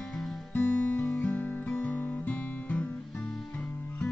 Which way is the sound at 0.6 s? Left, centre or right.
Left.